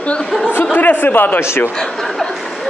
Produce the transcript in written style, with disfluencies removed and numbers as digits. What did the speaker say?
스트레스 받으시오.